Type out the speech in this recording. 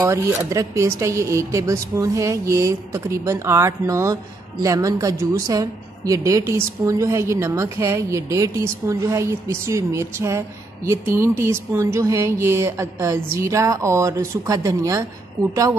और ये अदरक पेस्ट है, ये 1 टेबलस्पून है। ये तकरीबन 8-9 लेमन का जूस है। ये 1.5 टीस्पून जो है ये नमक है। ये 1.5 टीस्पून जो है ये पिसी हुई मिर्च है। ये 3 टीस्पून जो है ये ज़ीरा और सूखा धनिया कूटा हुआ।